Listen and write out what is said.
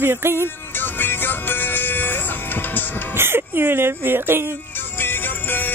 منافقين.